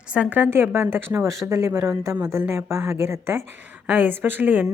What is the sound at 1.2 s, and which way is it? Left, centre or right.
A woman's voice, right.